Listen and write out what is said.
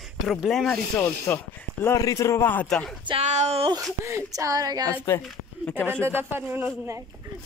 Problema risolto, l'ho ritrovata. Ciao, ciao ragazzi. Aspetta, mettiamoci. Ero andata a farmi uno snack.